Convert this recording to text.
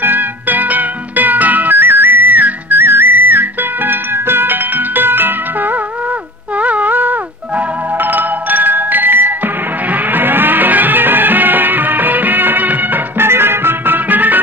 (no speech)